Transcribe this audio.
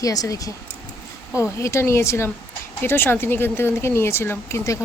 কি আছে দেখি। ও, এটা নিয়েছিলাম, এটাও শান্তিনিকেতন থেকে নিয়েছিলাম, কিন্তু এখন।